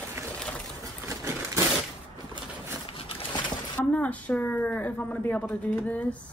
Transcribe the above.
I'm not sure if I'm gonna be able to do this.